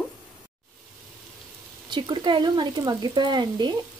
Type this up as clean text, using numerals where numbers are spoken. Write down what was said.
చిక్కుడుకాయలు మనకి మగ్గిపోయాయండి.